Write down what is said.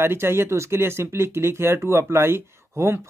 चाहिए तो उसके लिए simply click here to apply home।